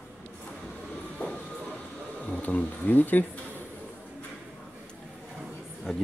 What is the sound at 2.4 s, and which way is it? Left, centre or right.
Speech, left.